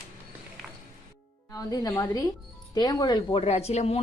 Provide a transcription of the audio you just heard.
நான் வந்து இந்த மாதிரி தேங்குழல் போடுற அச்சில் 3